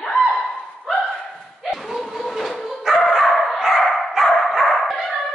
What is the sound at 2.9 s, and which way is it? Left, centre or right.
Dog, centre.